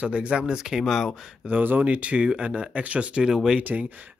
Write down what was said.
So the examiners came out, there was only two and an extra student waiting.